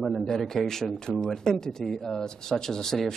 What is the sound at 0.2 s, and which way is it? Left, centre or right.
Speech, centre.